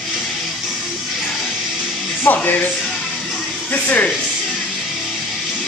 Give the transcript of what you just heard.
Come on, David. Get serious.